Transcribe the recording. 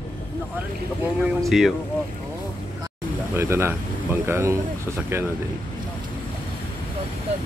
See you. So ito na, bangkang sasakyan natin.